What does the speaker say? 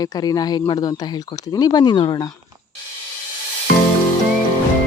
ಕರಿನ ಹೇಗೆ ಮಾಡೋದು ಅಂತ ಹೇಳ್ಕೊಡ್ತಿದ್ದೀನಿ, ಬನ್ನಿ ನೋಡೋಣ.